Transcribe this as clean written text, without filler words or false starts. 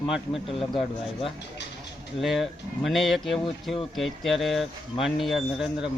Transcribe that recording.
Smart meter લગાડવા આવ્યા. એટલે મને એક એવું થયું કે અત્યારે માનનીય નરેન્દ્ર